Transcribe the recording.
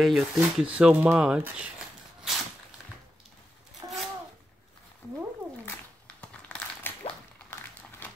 Thank you so much.